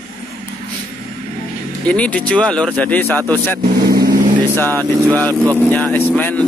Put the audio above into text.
Ini dijual lur, jadi satu set bisa dijual boxnya X-Men.